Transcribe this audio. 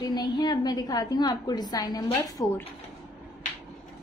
नहीं है। अब मैं दिखाती हूँ आपको डिज़ाइन नंबर 4।